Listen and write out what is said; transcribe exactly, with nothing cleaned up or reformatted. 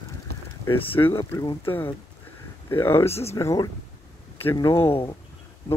Esa es la pregunta. Eh, a veces es mejor que no, no.